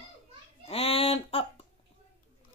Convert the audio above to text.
And up.